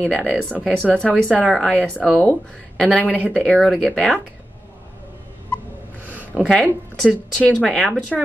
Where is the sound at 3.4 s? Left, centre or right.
Centre.